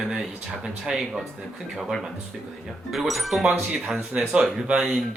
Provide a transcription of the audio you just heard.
이 작은 차이가 어쨌든 큰 결과를 만들 수도 있거든요. 그리고 작동 방식이 단순해서 일반인.